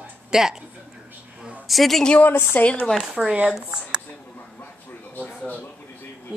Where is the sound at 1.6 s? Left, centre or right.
Centre.